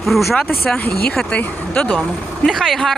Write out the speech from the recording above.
Погружатися і їхати додому. Нехай гарно.